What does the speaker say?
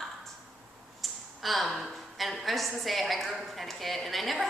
And I was just gonna say, I grew up in Connecticut, and I never